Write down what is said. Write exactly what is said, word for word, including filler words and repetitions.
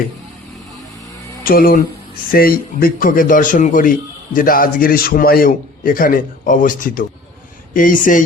চলুন সেই বৃক্ষকে দর্শন করি, যেটা আজকের এই সময়েও এখানে অবস্থিত। এই সেই।